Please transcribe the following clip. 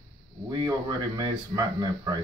We already missed magnet price.